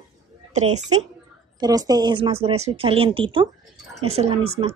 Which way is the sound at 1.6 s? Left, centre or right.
Centre.